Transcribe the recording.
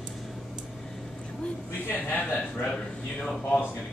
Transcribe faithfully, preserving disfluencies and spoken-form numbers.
What? We can't have that forever. You know Paul's gonna.